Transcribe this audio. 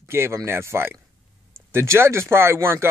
gave him that fight. The judges probably weren't